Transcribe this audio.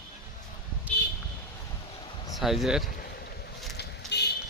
সাইজের।